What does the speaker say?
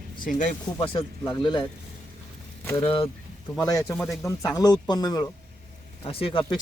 शेंगाही खूप अशा लागलेल्या आहेत. तर तुम्हाला याच्यामध्ये एकदम चांगलं उत्पन्न मिळो अशी एक अपेक्षा.